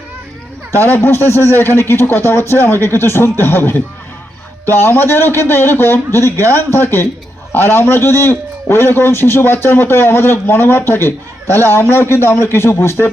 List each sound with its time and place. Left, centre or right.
0.8 s a man's voice: left